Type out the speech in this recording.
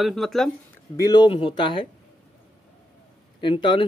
मतलब विलोम होता है। एंटोनिम्स।